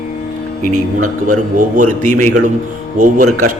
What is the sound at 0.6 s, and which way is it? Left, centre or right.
A man's voice, right.